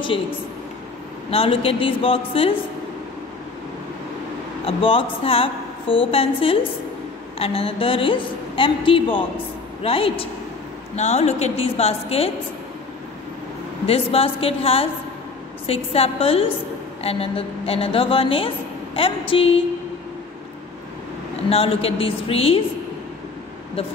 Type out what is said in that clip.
Chicks. Now look at these boxes. A box have 4 pencils and another is empty box, right? Now look at these baskets. This basket has 6 apples and another one is empty. Now look at these trees. The